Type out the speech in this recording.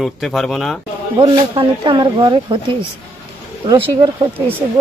উঠতে পারবো না। বন্যার পানিতে আমার ঘরে ক্ষতি হয়েছে, রসিঘর ক্ষতি হয়েছে।